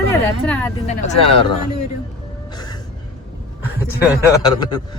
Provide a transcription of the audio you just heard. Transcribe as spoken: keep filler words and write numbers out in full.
അച്ഛൻ ആദ്യം തന്നെ. അച്ഛനാണ് പറഞ്ഞത്, അച്ഛനാണ് പറഞ്ഞത്.